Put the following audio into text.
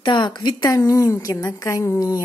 Так, витаминки, наконец.